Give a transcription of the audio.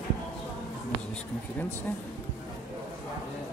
Здесь конференция.